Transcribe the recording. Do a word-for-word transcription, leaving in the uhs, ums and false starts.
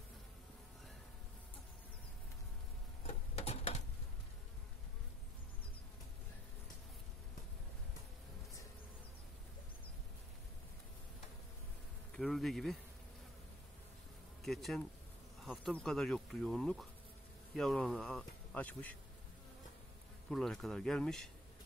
Görüldüğü gibi geçen hafta bu kadar yoktu yoğunluk. Yavrularını açmış. Buralara kadar gelmiş.